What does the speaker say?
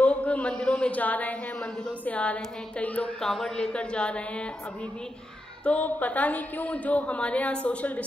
लोग मंदिरों में जा रहे हैं, मंदिरों से आ रहे हैं, कई लोग कांवड़ लेकर जा रहे हैं अभी भी। तो पता नहीं क्यों जो हमारे यहाँ सोशल।